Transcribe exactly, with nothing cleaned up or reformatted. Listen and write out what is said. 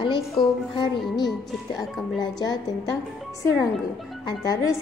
Assalamualaikum. Hari ini kita akan belajar tentang serangga. Antara